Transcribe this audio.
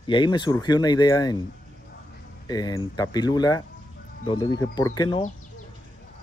Y ahí me surgió una idea en Tapilula, donde dije, ¿por qué no?